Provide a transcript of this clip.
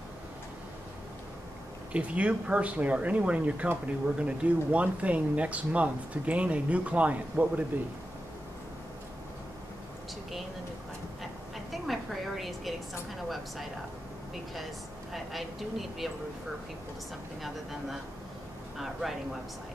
If you personally or anyone in your company were going to do one thing next month to gain a new client, what would it be? To gain the new client. I think my priority is getting some kind of website up, because I do need to be able to refer people to something other than the writing website.